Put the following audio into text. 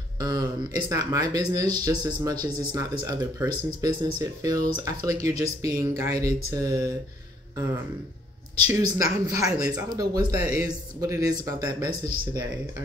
It's not my business just as much as it's not this other person's business, it feels. I feel like you're just being guided to choose nonviolence. I don't know what that is, what it is about that message today. All